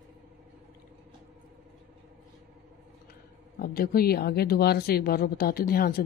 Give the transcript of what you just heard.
अब देखो ये आगे दोबारा से एक बार और बताते, ध्यान से।